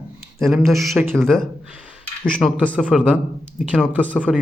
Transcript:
Elimde şu şekilde 3.0'dan 2.0.